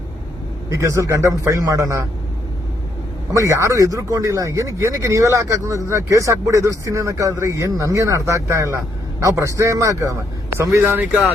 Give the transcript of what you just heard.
ಈ ಕೇಸಲ್ಲಿ contempt file ಮಾಡೋಣ. ಆಮೇಲೆ ಯಾರು ಎದುರ್ಕೊಂಡಿಲ್ಲ. ಏನಕ್ಕೆ ನೀವೆಲ್ಲ ಹಾಕಾಕ ಕೇಸ್ ಹಾಕ್ಬಿಟ್ಟು ಎದುರಿಸ್ತೀನಿ ಅನ್ನಕ್ಕಾದ್ರೆ ಏನ್ ನನ್ಗೇನು ಅರ್ಥ ಆಗ್ತಾ ಇಲ್ಲ. ನಾವು ಪ್ರಶ್ನೆ ಸಂವಿಧಾನಿಕ.